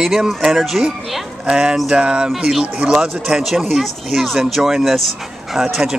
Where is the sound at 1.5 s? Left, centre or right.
Right.